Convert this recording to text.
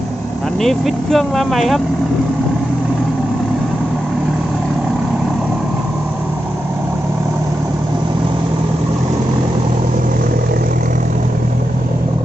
อันนี้ฟิตเครื่องมาใหม่ครับ